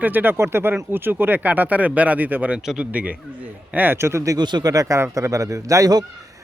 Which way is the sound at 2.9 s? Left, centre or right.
Centre.